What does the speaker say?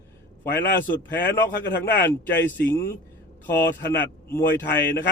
ไฟล่าสุดแพ้น็อกให้กับทางด้านใจสิงห์ทอถนัดมวยไทยนะครั